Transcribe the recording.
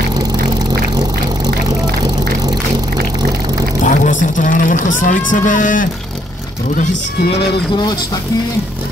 Tak bylo startováno Vrchoslavice B. Proudaři skvěle, rozbudovač taky.